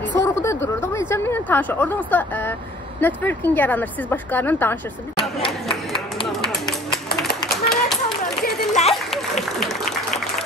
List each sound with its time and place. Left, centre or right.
0.1 s a woman's voice: centre
6.2 s music: centre
7.4 s clapping: centre
8.2 s a sound: left
9.6 s applause: centre